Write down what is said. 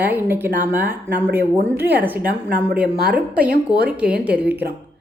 இன்றைக்கி நாம் நம்முடைய ஒன்றிய அரசிடம் நம்முடைய மறுப்பையும் கோரிக்கையும் தெரிவிக்கிறோம்.